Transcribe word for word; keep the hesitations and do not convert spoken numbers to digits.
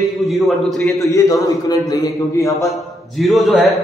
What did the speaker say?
Q zero one two three है, तो ये दोनों इक्विवेलेंट नहीं है, क्योंकि यहाँ पर जीरो जो है।